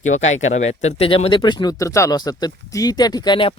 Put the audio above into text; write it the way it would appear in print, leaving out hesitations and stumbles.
किंवा काय कराव्यात, तर त्याच्यामध्ये प्रश्न उत्तर चालू असतात. तर ती त्या ठिकाणी.